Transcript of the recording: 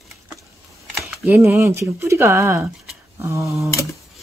얘는 지금 뿌리가